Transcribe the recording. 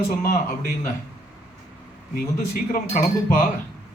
சொன்னான் அப்படின்னு, நீ வந்து சீக்கிரம் கிளம்புப்பா.